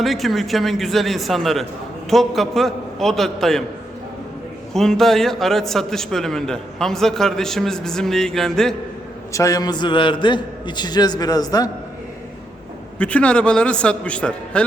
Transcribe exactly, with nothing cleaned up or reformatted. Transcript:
Aleyküm ülkemin güzel insanları. Topkapı Odat'tayım. Hyundai araç satış bölümünde. Hamza kardeşimiz bizimle ilgilendi. Çayımızı verdi. İçeceğiz birazdan. Bütün arabaları satmışlar. Hele